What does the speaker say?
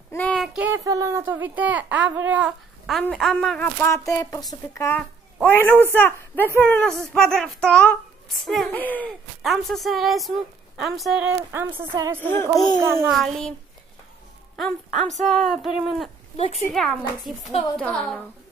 Ναι, και θέλω να το δείτε αύριο, άμα αγαπάτε προσωπικά. Όχι, εννοούσα, δεν θέλω να σας παντρευτώ. Αν σας αρέσει το δικό μου κανάλι, αν σας περίμενα. Γάμο, τι πουτάνα.